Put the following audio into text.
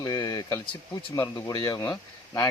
கழித்து பூச்சி மருந்து கூடயும் நான்.